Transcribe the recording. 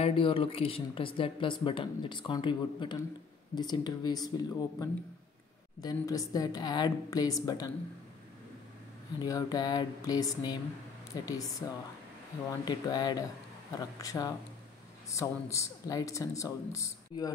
Add your location, press that plus button, that is contribute button. This interface will open. Then press that add place button, and you have to add place name, that is I wanted to add Raksha sounds, lights and sounds. You have